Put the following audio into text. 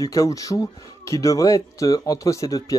Du caoutchouc qui devrait être entre ces deux pièces.